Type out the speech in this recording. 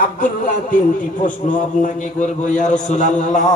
আব্দুল্লাহ, তিনটি প্রশ্ন আপনাকে করব ইয়া রাসূলুল্লাহ।